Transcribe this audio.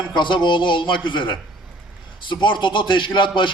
Kasaboğlu olmak üzere Spor Toto Teşkilat Başkanı.